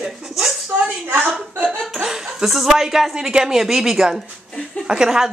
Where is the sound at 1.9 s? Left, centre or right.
Centre.